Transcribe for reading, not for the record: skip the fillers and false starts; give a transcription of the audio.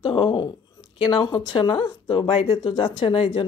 তো কেনাও হচ্ছে না, তো বাইরে তো যাচ্ছে না, এই জন্য।